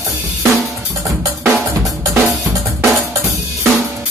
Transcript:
(no speech)